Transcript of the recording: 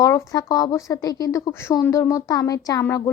বরফ থাকা অবস্থাতেই কিন্তু খুব সুন্দর মতো আমের চামড়াগুলো।